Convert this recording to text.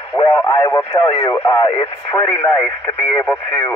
Well, I will tell you, it's pretty nice to be able to